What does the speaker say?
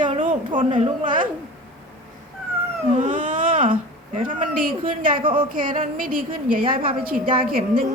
ยวลูกทนหน่อยลูกนะ เดี๋ยวถ้ามันดีขึ้นยายก็โอเคถ้ามันไม่ดีขึ้นเดี๋ยวยายพาไปฉีดยาเข็มหนึ่ง